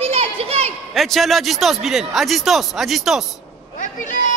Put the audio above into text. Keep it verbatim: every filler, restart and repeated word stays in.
Bilal, direct. Eh, tiens-le à distance, Bilal. À distance, à distance. Ouais, Bilal.